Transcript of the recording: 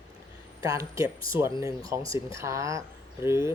การเก็บส่วนหนึ่งของสินค้า หรือ